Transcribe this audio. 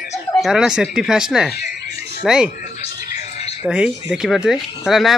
କାରଣ safety first ନା ନାଇଁ। ତ ହେଇ ଦେଖିପାରୁଥିବେ, କହିଲା ନା।